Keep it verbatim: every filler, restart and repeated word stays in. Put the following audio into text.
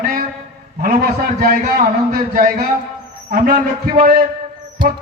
ভালোবাসার জায়গা, আনন্দের জায়গা। আমরা লক্ষ্মীবারের।